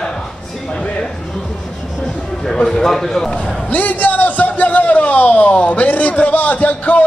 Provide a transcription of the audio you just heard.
Lignano Sabbiadoro, ben ritrovati ancora.